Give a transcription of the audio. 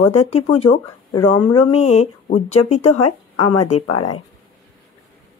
জগদ্ধাত্রী পুজো রমরমিয়ে উদযাপিত হয় আমাদের পাড়ায়।